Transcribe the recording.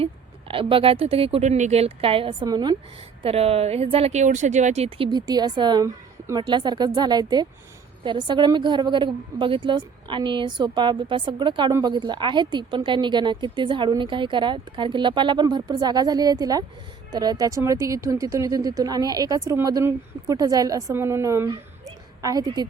बघायचं होतं की कुठून निघेल काय असं म्हणून. तर हे झालं की एवढ्याशा जीवाची इतकी भीती असं म्हटल्यासारखंच झालं आहे ते. तर सगळं मी घर वगैरे बघितलं आणि सोफा बिपा सगळं काढून बघितलं आहे ती, पण काही निघेना. किती झाडून काही करा, कारण की लपायला पण भरपूर जागा झालेली आहे तिला. तर त्याच्यामुळे ती इथून तिथून इथून तिथून आणि एकाच रूममधून कुठं जाईल असं म्हणून आहे ती.